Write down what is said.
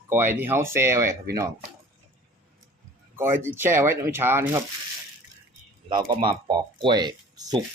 กอยที่เฮาแช่ไว้ครับพี่น้อง กอยที่แช่ไว้เมื่อเช้านี้ครับ เราก็มาปอกกล้วยสุก